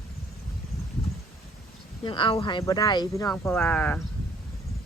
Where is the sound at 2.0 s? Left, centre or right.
Centre.